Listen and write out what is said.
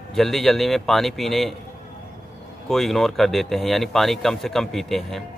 जल्दी जल्दी में पानी पीने को इग्नोर कर देते हैं, यानी पानी कम से कम पीते हैं।